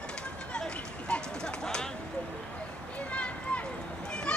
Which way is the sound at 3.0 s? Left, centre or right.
Left.